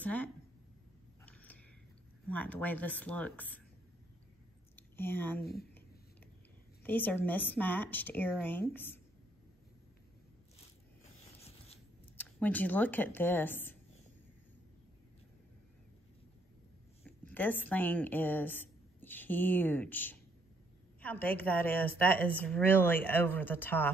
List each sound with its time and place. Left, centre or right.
0.0 s a woman's voice: centre
1.2 s a sound: centre
2.2 s speech: centre
4.7 s speech: centre
5.4 s speech: left
6.8 s speech: centre
12.2 s a woman's voice: centre
17.0 s a woman's voice: centre